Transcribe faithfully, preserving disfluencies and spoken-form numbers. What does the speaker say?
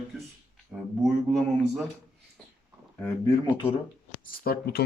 Bu uygulamamızda e, bir motoru start butonu.